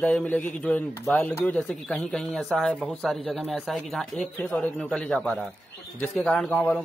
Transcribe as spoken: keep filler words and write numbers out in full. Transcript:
ये मिलेगी कि जो वायर लगी हुई, जैसे कि कहीं कहीं ऐसा है, बहुत सारी जगह में ऐसा है कि जहाँ एक फेस और एक न्यूट्रल ही जा पा रहा है, जिसके कारण गांव वालों।